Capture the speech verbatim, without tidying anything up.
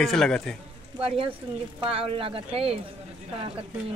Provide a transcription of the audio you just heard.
कैसे लगत है? बढ़िया सुन लागत है। का कथी।